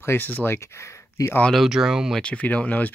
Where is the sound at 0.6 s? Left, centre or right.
Left.